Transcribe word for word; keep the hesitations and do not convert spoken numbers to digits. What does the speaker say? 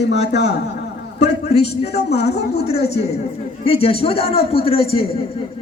માતા, પણ કૃષ્ણ તો મારો પુત્ર છે, એ જશોદાનો પુત્ર છે.